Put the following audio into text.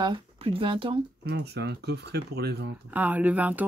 Plus de 20 ans? Non, c'est un coffret pour les 20 ans. Ah, les 20 ans.